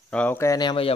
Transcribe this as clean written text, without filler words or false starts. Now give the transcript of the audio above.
Rồi ok anh em, bây giờ.